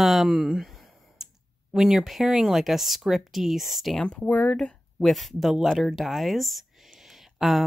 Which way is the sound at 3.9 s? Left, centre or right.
Centre.